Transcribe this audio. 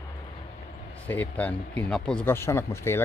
Szépen kint napozgassanak, most tényleg.